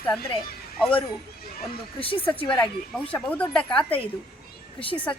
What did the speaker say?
ಅಂದರೆ ಅವರು ಒಂದು ಕೃಷಿ ಸಚಿವರಾಗಿ, ಬಹುಶಃ ಬಹುದೊಡ್ಡ ಖಾತೆ ಇದು, ಕೃಷಿ.